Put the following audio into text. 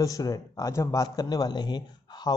Student, आज हम बात करने वाले हैं।